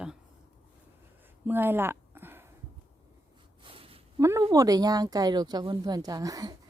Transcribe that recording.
เมื่อยละ มันบ่ได้ย่างไกลดอกจ้ะเพื่อนๆจ้ะ